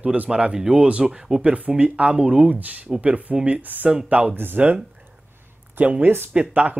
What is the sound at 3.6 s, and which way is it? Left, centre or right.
Speech, right.